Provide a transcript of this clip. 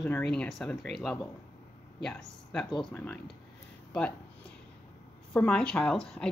Are reading at a 7th grade level. Yes, that blows my mind. But for my child, I